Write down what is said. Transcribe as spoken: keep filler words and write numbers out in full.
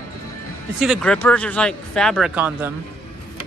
You see the grippers? There's like fabric on them.